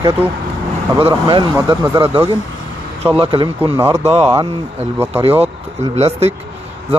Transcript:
وبركاته. عباد الرحمن، معدات مزارع الدواجن. ان شاء الله أكلمكم النهارده عن البطاريات البلاستيك. زي